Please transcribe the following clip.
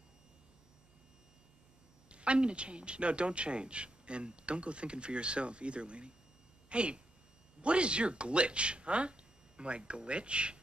I'm gonna change. No, don't change. And don't go thinking for yourself either, Lainey. Hey, what is your glitch, huh? My glitch?